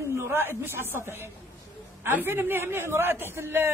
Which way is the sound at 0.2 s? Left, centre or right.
Right.